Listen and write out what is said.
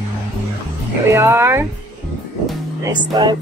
Here we are. Nice live.